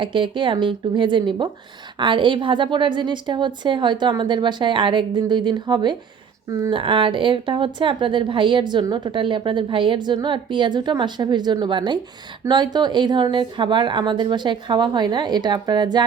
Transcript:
একে একে আমি একটু ভেজে নিব। আর এই ভাজা পোড়ার জিনিসটা হচ্ছে হয়তো আমাদের বাসায় আর একদিন দুই দিন হবে। আর এটা হচ্ছে আপনাদের ভাইয়ের জন্য, টোটালি আপনাদের ভাইয়ের জন্য। আর পেঁয়াজুটা মাশরাফির জন্য বানাই, নয়তো এই ধরনের খাবার আমাদের বাসায় খাওয়া হয় না, এটা আপনারা জানেন।